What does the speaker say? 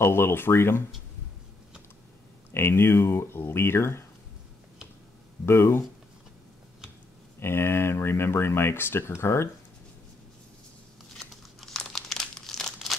A Little Freedom, a New Leader, Boo, and Remembering Mike sticker card.